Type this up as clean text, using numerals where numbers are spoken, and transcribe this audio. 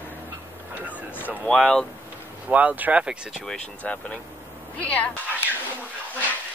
This is some wild, wild traffic situations happening. Yeah.